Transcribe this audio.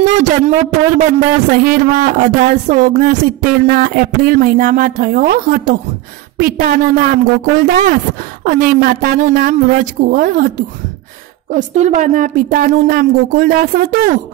નો જન્મ પોરબંદર શહેરમાં 1869ના એપ્રિલ મહિનામાં થયો હતો. પિતાનું નામ ગોકુલદાસ અને માતાનું નામ વ્રજકુંવર હતું. કસ્તુરબાના પિતાનું નામ ગોકુલદાસ હતું.